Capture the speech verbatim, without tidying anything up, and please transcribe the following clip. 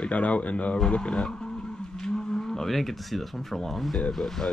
We got out and uh, we're looking at. Well, we didn't get to see this one for long. Yeah, but I.